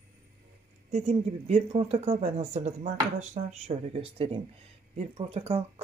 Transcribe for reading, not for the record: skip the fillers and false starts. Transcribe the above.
Dediğim gibi bir portakal ben hazırladım arkadaşlar. Şöyle göstereyim. Bir portakal.